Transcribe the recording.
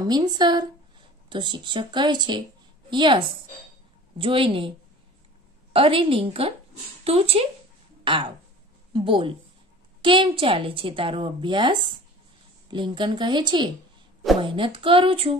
In, sir. તો શિક્ષક કહે છે, યસ. જોઈને, અરે લિંકન, તું છે? આવ, બોલ, કેમ ચાલે છે તારો અભ્યાસ? લિંકન કહે છે, મહેનત કરું છું.